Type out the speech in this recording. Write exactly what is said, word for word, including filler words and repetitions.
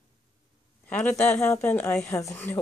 How did that happen? I have no